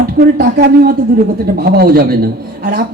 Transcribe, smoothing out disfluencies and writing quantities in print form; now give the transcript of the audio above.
করে টাকা নেওয়া তো দূরে কথা, এটা ভাবাও যাবে না। আর।